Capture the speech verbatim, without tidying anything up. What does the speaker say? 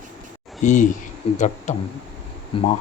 ఈ ఘట్టం.